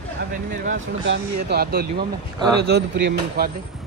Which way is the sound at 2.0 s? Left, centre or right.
Centre.